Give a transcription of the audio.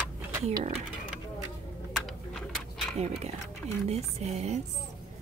Here. There we go. And this is